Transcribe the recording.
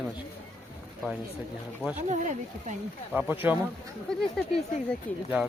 Файні сьогодні грибочки. А ну грибики файні. А по чому? По 250 за кіло. Дякую.